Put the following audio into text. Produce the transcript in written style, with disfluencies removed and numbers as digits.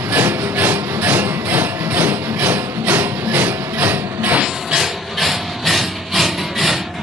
(no speech)